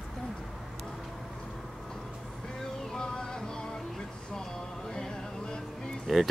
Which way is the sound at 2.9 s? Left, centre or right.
Left.